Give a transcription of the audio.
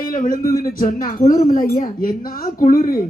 விழுந்ததுன்னு சொன்னா குளிருமில்ல ஐயா. என்ன குளிரு.